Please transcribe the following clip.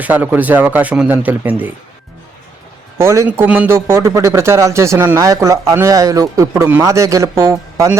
వర్షాలు కురిసే అవకాశం ఉందని తెలిపింది. పోలింగ్కు ముందు పోటీపడి ప్రచారాలు చేసిన నాయకుల అనుయాయులు ఇప్పుడు మాదే గెలుపు, పందెం.